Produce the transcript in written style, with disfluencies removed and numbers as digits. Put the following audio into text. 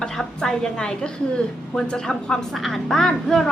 ประทับใจยังไงก็คือควรจะทำความสะอาดบ้านเพื่อ